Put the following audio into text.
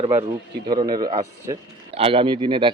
বা রূপ কী ধরনের আসছে আগামী দিনে।